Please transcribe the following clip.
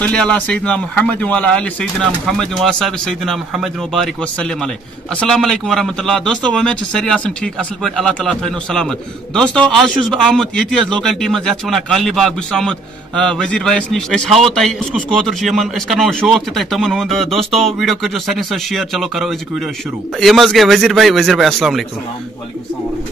صلی علی سیدنا محمد وعلی آل سیدنا محمد واصحاب سیدنا محمد وبارک وسلم علیہ۔ السلام علیکم ورحمۃ اللہ۔ دوستو، وۄمید چھِ سٲری آسن ٹھیٖک، اَصٕل پٲٹھۍ، اللہ تعالیٰ تھٲینو سلامت۔ دوستو، آز چھُس بہٕ آمُت ییٚتی حظ لوکلٹی منٛز، یَتھ چھِ وَنان کالنی باغ۔ بہٕ چھُس آمُت وزیٖر بھایَس نِش۔ أسۍ ہاوو تۄہہِ کُس کُس کوتُر چھُ یِمن، أسۍ کرناوو شوق تہِ تۄہہِ تِمن ہُنٛد۔ دوستو، ویٖڈیو کٔرۍزیو سارنٕے سۭتۍ شِیر۔ چلو کرو أزیُک ویٖڈیو شروٗع۔ یِم حظ گٔے وزیٖر بھائی۔ وزیٖر بھائی، السلام علیکم۔ وعلیکم السلام ورحمۃ۔